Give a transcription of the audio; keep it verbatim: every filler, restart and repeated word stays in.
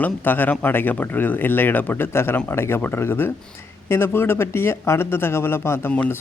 தகரம் அடைக்கப்பட்டிருக்குது, எல்லையிடப்பட்டு தகரம் அடைக்கப்பட்டிருக்குது. இந்த வீடு பற்றிய அடுத்த தகவலை பார்த்தோம்னு.